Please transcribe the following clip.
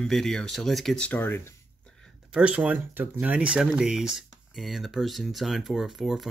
Video. So let's get started. The first one took 97 days, and the person signed for a 4